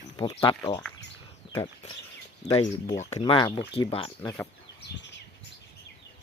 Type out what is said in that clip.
ผมตัดออก ก็ได้บวกขึ้นมาบ่กี่บาทนะครับ